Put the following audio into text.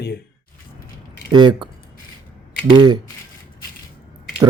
1, 2.